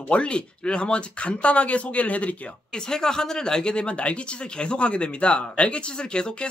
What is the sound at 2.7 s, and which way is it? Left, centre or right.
Speech, centre.